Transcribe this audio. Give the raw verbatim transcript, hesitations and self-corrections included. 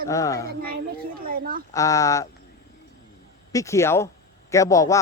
อ่า ยังไงไม่คิดเลยเนาะ อ่า พี่เขียว แกบอกว่า